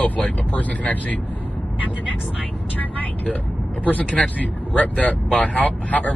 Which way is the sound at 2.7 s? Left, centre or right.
Left.